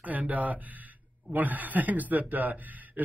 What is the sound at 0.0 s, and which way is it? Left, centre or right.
Speech, right.